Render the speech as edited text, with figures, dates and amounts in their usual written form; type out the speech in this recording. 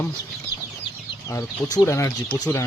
আর প্রচুর এনার্জি, প্রচুর।